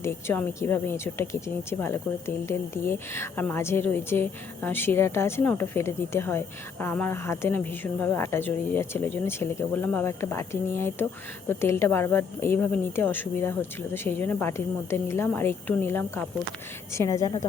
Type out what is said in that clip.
দেখছো আমি কীভাবে এঁচোড়টা কেটে নিচ্ছি, ভালো করে তেল টেল দিয়ে। আর মাঝের ওই যে শিরাটা আছে না, ওটা ফেলে দিতে হয়। আর আমার হাতে না ভীষণভাবে আটা জড়িয়ে যাচ্ছিলো, ওই জন্য ছেলেকে বললাম বাবা একটা বাটি নিয়ে আয় তো। তো তেলটা বারবার এইভাবে নিতে অসুবিধা হচ্ছিলো, তো সেই জন্য বাটির মধ্যে নিলাম। আর একটু নিলাম কাপড় ছেঁড়া, জানো তো।